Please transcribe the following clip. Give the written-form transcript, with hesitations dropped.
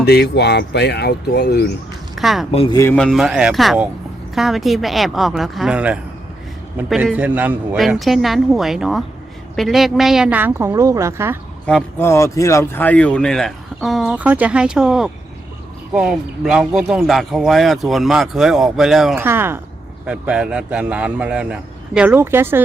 ดีกว่าไปเอาตัวอื่น ค่ะ บางทีมันมาแอบ ค่ะ ออก ค่ะบางทีไปแอบออกแล้วคะ นั่นแหละ มันเป็นเช่นนั้นหวย เป็นเช่นนั้นหวยเนาะเป็นเลขแม่ยานางของลูกเหรอคะ ครับก็ที่เราใช้อยู่นี่แหละ อ๋อเขาจะให้โชค ก็เราก็ต้องดักเขาไว้อะส่วนมากเคยออกไปแล้ว ค่ะ 88นะแต่นานมาแล้วเนี่ย เดี๋ยวลูกจะซื้อ